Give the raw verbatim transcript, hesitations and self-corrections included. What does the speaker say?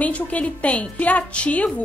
O que ele tem de ativo.